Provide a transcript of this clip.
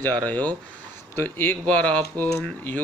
जा रहे हो तो एक बार आप।